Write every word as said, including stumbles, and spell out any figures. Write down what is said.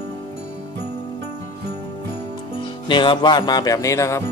นี่ครับวาดมาแบบนี้นะครับ